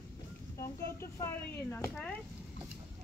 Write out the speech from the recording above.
Don't go too far in, okay?